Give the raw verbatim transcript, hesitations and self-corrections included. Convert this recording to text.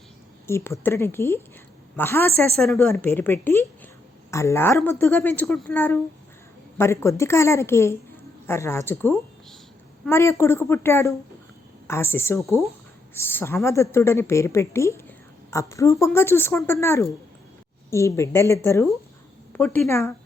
ఈ పుత్రునికి మహాశాసనుడు అని పేరు పెట్టి అల్లారు ముద్దుగా పెంచుకుంటున్నారు. మరి కొద్ది కాలానికే రాజుకు మరి కొడుకు పుట్టాడు. ఆ శిశువుకు సోమదత్తుడని పేరు పెట్టి అపురూపంగా చూసుకుంటున్నారు. ఈ బిడ్డలిద్దరూ పుట్టిన.